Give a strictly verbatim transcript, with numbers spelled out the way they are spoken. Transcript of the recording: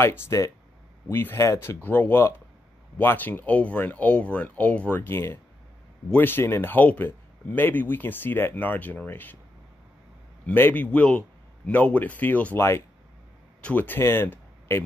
Fights that we've had to grow up watching over and over and over again, wishing and hoping maybe we can see that in our generation. Maybe we'll know what it feels like to attend a